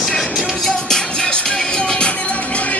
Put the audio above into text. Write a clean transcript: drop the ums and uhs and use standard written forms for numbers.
Do your